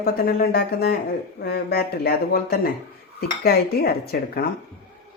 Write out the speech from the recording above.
അപ്പത്തിനെല്ലാം ഉണ്ടാക്കുന്ന ബാറ്ററില്ലേ, അതുപോലെ തന്നെ തിക്കായിട്ട് അരച്ചെടുക്കണം.